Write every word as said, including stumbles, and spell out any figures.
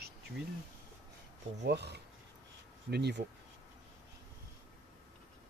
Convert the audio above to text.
D'huile pour voir le niveau.